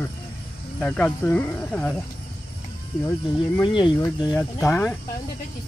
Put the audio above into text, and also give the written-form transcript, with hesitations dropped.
Là cái thứ有这么年有这样单。